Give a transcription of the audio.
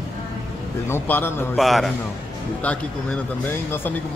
Ele não para não. Não para. Não. Ele tá aqui comendo também. Nosso amigo.